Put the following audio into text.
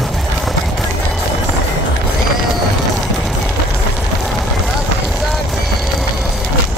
Yeah. Ducky, ducky.